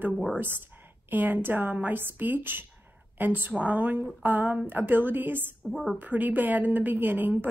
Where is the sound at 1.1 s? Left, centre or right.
Right.